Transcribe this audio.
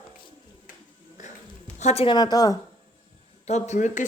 화재가 나던 더 붉게.